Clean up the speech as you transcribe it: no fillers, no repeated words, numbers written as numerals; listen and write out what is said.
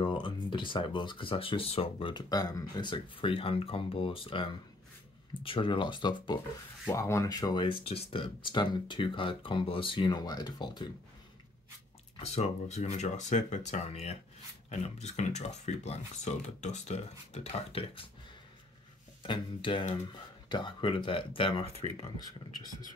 And the Disciples, because that's just so good. It's like free hand combos. It shows you a lot of stuff, but what I want to show is just the standard 2 card combos so you know where to default to. So we're obviously going to draw a Safeguard Saronir, and I'm just going to draw 3 blanks, so the Duster, the Tactics, and Dark Ruler. Them are 3 blanks. Just this.